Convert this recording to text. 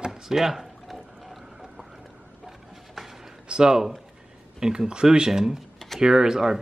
So yeah. So in conclusion, here is our